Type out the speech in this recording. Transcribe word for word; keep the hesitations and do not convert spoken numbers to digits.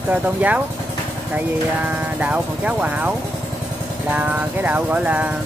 Tôn giáo. Tại vì đạo Phật giáo Hòa Hảo là cái đạo gọi là.